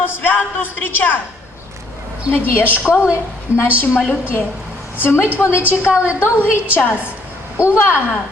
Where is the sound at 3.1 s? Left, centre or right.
Left.